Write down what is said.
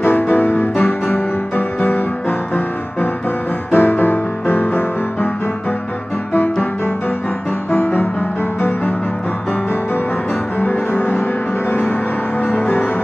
(no speech)